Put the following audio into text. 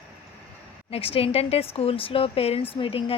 Next ఏంటంటే స్కూల్స్లో parents meeting.